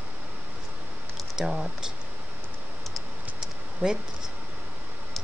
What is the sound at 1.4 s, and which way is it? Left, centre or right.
Speech, centre.